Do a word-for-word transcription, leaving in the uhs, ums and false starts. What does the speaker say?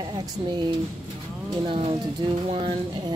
Asked me, you know, to do one. And